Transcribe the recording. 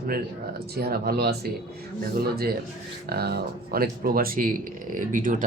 আপনার চেহারা ভালো আছে, দেখা গেলো যে অনেক প্রবাসী ভিডিওটা।